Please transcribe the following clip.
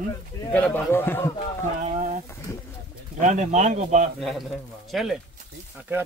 ¿Qué le pasó? Grandes mangos, va. Chele, ¿a qué hora?